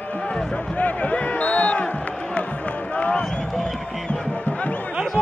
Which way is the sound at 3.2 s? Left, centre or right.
Centre.